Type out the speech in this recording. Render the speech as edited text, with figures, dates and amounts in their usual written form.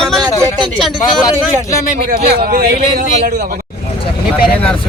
గుర్తించండి. మా బతుకు ఇట్లా, మేము ఇట్లా. వీలేంది? మీ పేరు?